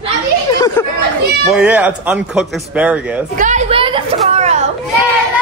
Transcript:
Well, yeah, it's uncooked asparagus. Guys, where is this tomorrow?